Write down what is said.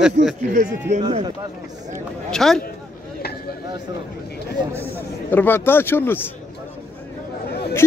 كيفاش؟ شحال؟ 14 ونص.